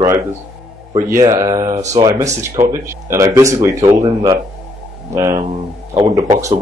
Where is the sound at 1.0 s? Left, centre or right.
Centre.